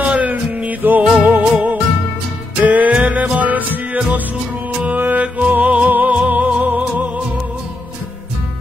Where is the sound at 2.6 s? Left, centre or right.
Right.